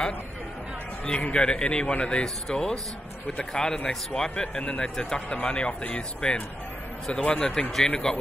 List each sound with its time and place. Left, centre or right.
1.0 s a man's voice: left
2.2 s a man's voice: centre